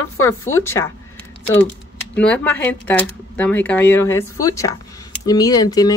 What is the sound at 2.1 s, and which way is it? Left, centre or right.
Speech, centre.